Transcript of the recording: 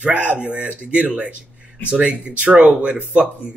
Drive your ass to get electric so they can control where the fuck you.